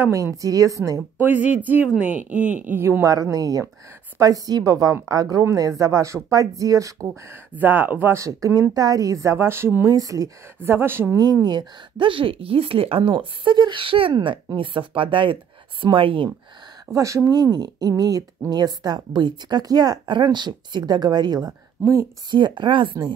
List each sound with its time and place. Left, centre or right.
0.1 s speech: right
1.2 s speech: right
7.5 s speech: right
8.1 s speech: right
9.8 s speech: right
10.6 s speech: right
11.4 s speech: right
16.9 s speech: right
17.3 s speech: right
21.8 s speech: right
22.3 s speech: right